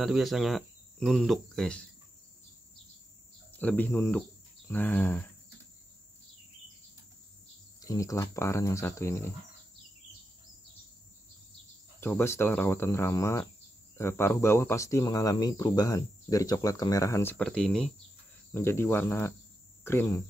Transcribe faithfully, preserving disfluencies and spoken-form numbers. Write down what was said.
Itu biasanya nunduk guys, lebih nunduk. Nah, ini kelaparan yang satu ini nih. Coba setelah rawatan Rama, eh, paruh bawah pasti mengalami perubahan dari coklat kemerahan seperti ini menjadi warna krim.